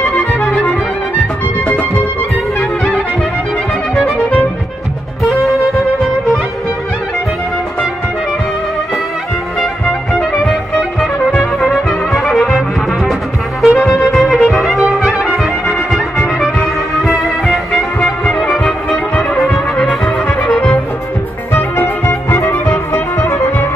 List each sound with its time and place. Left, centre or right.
3.9 s music: centre
11.0 s trumpet: centre
13.1 s music: centre
19.5 s trumpet: centre
21.5 s music: left